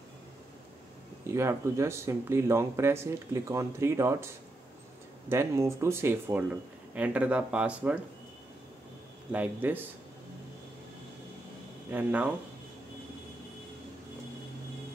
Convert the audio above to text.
You have to just simply long press it, click on three dots, then move to save folder, enter the password like this, and now.